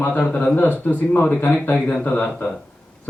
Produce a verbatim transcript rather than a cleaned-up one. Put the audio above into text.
ಮಾತಾಡ್ತಾರೆ ಅಂದ್ರೆ ಅಷ್ಟು ಸಿನಿಮಾ ಅವ್ರಿಗೆ ಕನೆಕ್ಟ್ ಆಗಿದೆ ಅಂತ ಅದು ಅರ್ಥ.